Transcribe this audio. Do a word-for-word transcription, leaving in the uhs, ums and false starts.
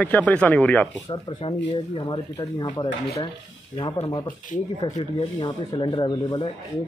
क्या परेशानी हो रही है आपको? सर परेशानी ये है कि हमारे पिताजी यहाँ पर एडमिट हैं। यहाँ पर हमारे पास एक ही फैसिलिटी है कि यहाँ पे सिलेंडर अवेलेबल है। एक।